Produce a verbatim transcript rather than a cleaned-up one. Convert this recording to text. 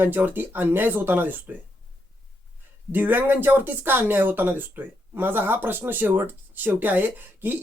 दिव्यांगांच्यावरती अन्यायच होताना दिसतोय. दिव्यांगांच्यावरतीच का अन्याय होताना दिसतोय? माझा हा प्रश्न शेवट शेवटी आहे की.